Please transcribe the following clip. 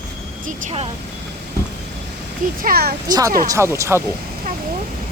기차. 기차. 차도, 차도, 차도. 차도.